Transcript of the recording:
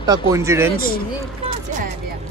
Coincidence.